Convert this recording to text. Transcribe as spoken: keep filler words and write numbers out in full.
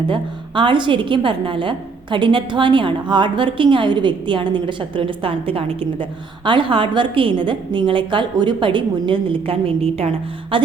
ആൾ ശരിക്കും പറഞ്ഞാൽ കഠിനാധ്വാനിയാണ്, hard working ആയ ഒരു വ്യക്തിയാണ് നിങ്ങളുടെ ശത്രുവിന്റെ സ്ഥാനത്ത് കാണിക്കുന്നത്. ആൾ ഹാർഡ് വർക്ക് ചെയ്യുന്നത് നിങ്ങളെക്കാൾ ഒരു പടി മുന്നിൽ നിൽക്കാൻ വേണ്ടിയിട്ടാണ്. അത്.